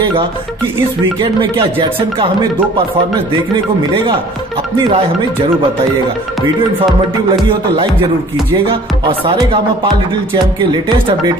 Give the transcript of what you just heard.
कि इस वीकेंड में क्या जैटसन का हमें दो परफॉर्मेंस देखने को मिलेगा? अपनी राय हमें जरूर बताइएगा। वीडियो इन्फॉर्मेटिव लगी हो तो लाइक जरूर कीजिएगा और सारे गामा पा लिटिल चैम्प के लेटेस्ट अपडेट।